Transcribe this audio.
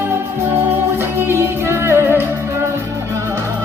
무지개 따라.